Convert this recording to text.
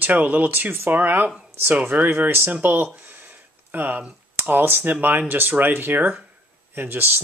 Toe a little too far out, so very, very simple. I'll snip mine just right here and just